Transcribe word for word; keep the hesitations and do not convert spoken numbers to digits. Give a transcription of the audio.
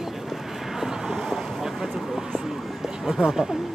やっぱちょっと大きすぎる。